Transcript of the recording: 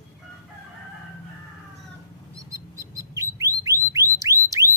(no speech)